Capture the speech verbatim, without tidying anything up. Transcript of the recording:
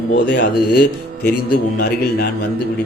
போதே அது தெரிந்து உன் அருகில் நான் வந்து விடுவேன்.